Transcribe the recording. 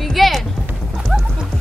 Begin.